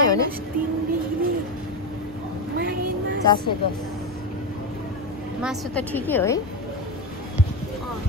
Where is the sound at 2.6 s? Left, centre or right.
Right.